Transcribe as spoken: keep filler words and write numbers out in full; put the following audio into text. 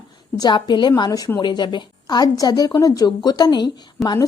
যা পেলে মানুষ মরে যাবে। আজ যাদের কোনো যোগ্যতা নেই, মানুষ।